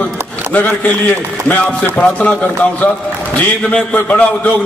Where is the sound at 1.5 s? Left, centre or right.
Left.